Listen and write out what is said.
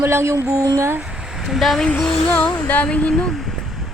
Mo lang yung bunga. Ang daming bunga, oh. Ang daming hinog.